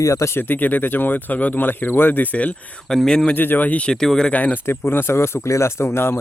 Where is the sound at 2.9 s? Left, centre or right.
Centre.